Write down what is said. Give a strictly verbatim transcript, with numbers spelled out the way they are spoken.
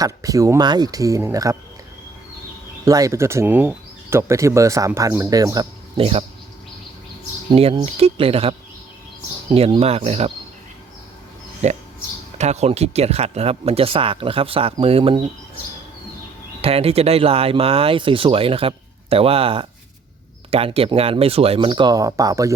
ขัดผิวไม้อีกทีหนึ่งนะครับ ไล่ไปจนถึงจบไปที่เบอร์ สามพัน เหมือนเดิมครับนี่ครับ เนียนกิ๊กเลยนะครับ เนียนมากเลยครับ เนี่ย ถ้าคนขี้เกียจขัดนะครับ มันจะสากนะครับ สากมือมัน แทนที่จะได้ลายไม้สวยๆนะครับ แต่ว่าการเก็บงานไม่สวยมันก็เปล่าประโยชน์